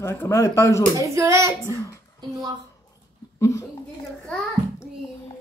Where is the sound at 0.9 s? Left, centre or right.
Right.